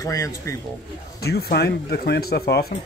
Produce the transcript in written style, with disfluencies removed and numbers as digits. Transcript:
Klan people. Do you find the Klan stuff often?